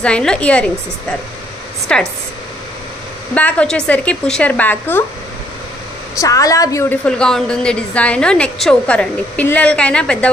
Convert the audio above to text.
డిజైన్లో ear rings ఇస్తారు. Studs. Back వచ్చేసరికి పుషర్ బ్యాక్, చాలా బ్యూటిఫుల్గా ఉంటుంది design. Neck choker అండి, పిల్లలకైనా పెద్ద.